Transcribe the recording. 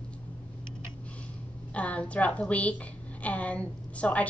throughout the week, and so I